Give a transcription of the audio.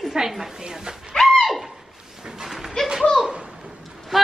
Tighten my pants. Hey! This poop!